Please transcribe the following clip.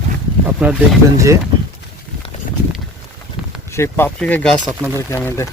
আপনারা দেখবেন যে সেই পাপরিকা গাছ আপনাদেরকে আমি।